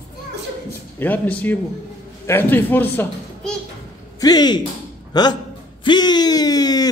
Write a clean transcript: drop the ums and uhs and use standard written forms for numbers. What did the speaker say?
يا ابني سيبه، اعطيه فرصة. في ها في.